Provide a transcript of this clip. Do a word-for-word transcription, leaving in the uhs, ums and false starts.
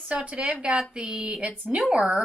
So today I've got the, it's newer.